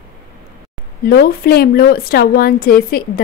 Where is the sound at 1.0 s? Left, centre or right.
Left.